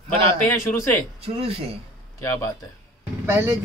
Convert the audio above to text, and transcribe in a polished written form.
बनाते हैं शुरू से? शुरू से। क्या बात है। पहले।